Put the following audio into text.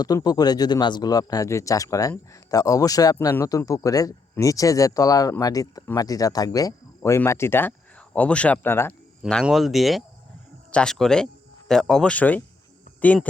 নতুন পুকুরে যদি মাছগুলো আপনারা যদি চাষ করেন, তা অবশ্যই আপনার নতুন পুকুরের নিচে যে তলার মাটিটা থাকবে, ওই মাটিটা অবশ্যই আপনারা নাঙল দিয়ে চাষ করে তা অবশ্যই 3।